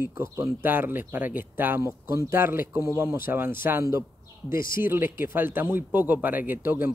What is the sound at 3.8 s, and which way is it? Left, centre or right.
Speech, right.